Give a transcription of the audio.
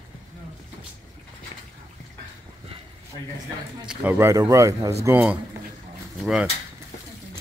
How you guys doing? All right, all right. How's it going? All right.